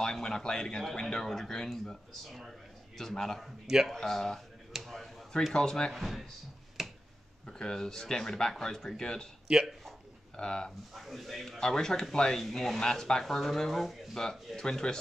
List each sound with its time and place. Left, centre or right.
0.0 s speech: centre
3.4 s speech: centre
3.9 s speech: centre
4.8 s a sound: centre
5.5 s speech: centre
5.9 s speech: centre
6.8 s finger snapping: centre
7.4 s speech: centre
9.5 s a man's voice: centre
10.3 s speech: centre
11.0 s speech: centre
14.6 s speech: centre